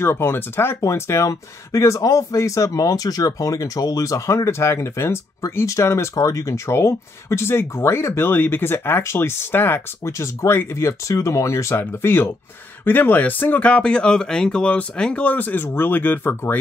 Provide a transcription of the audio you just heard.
Your opponent's attack points down, because all face-up monsters your opponent control lose 100 attack and defense for each Dinomist card you control, which is a great ability because it actually stacks, which is great if you have two of them on your side of the field. We then play a single copy of Ankylos. Ankylos is really good for